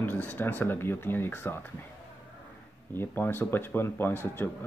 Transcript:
Resistance लगी होती हैं एक साथ में। ये 555, 500।